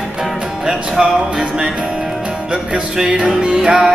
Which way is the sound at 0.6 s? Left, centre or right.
Centre.